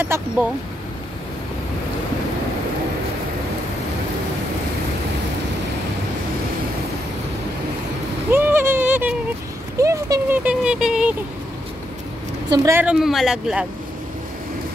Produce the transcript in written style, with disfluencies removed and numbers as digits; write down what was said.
Takbo. Yay! Yay! Sombrero mo malaglag.